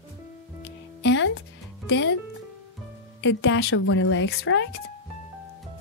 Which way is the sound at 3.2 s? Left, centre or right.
Left.